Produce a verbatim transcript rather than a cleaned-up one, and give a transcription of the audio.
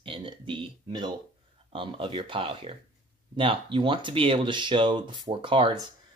in the middle um, of your pile here. Now, you want to be able to show the four cards.